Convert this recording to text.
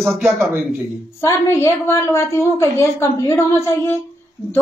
साथ क्या कार्रवाई होनी चाहिए? सर, मैं ये गुहार लगाती हूँ कि ये कंप्लीट होना चाहिए।